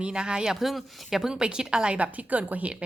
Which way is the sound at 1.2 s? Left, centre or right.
Centre.